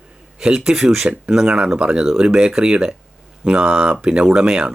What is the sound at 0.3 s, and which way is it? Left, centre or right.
Speech, centre.